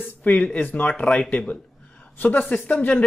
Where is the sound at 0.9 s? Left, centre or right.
Left.